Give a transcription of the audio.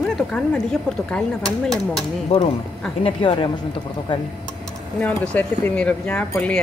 Να το κάνουμε αντί για πορτοκάλι να βάλουμε λεμόνι. Μπορούμε. Είναι πιο ωραίο όμως με το πορτοκάλι. Ναι, όντως έρχεται η μυρωδιά πολύ.